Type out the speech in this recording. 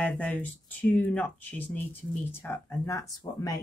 Those two notches need to meet up, and that's what makes